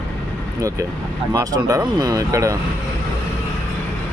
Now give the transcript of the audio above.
Okay, master ఉంటారా ఇక్కడ?